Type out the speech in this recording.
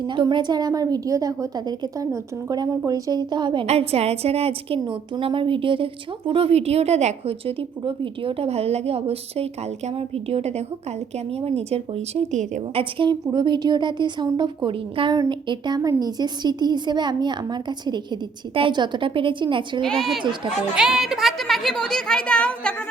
না। তোমরা যারা আমার ভিডিও দেখো তাদেরকে তো আর নতুন করে আমার পরিচয় দিতে হবে না। আর যারা যারা আজকে নতুন আমার ভিডিও দেখছো, পুরো ভিডিওটা দেখো। যদি পুরো ভিডিওটা ভালো লাগে অবশ্যই কালকে আমার ভিডিওটা দেখো, কালকে আমি আমার নিজের পরিচয় দিয়ে দেবো। আজকে আমি পুরো ভিডিওটাতে সাউন্ড অফ করিনি, কারণ এটা আমার নিজের স্মৃতি হিসেবে আমি আমার কাছে রেখে দিচ্ছি, তাই যতটা পেরেছি ন্যাচারাল রাখার চেষ্টা করেছি। একটু ভাতটা মাখিয়ে বৌদিকে খাই দাও, তারপর।